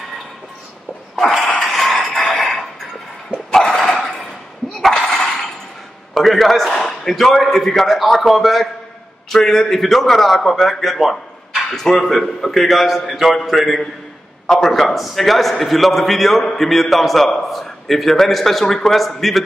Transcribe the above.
Okay guys, enjoy. If you got an Aquabag, train it. If you don't got an Aquabag, get one. It's worth it. Okay guys, enjoy training uppercuts. Hey guys, if you love the video, give me a thumbs up. If you have any special requests, leave it.